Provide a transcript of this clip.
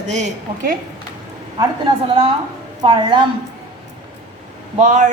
Okay, அடுத்து என்ன சொல்லலாம்? பழம், வாழை.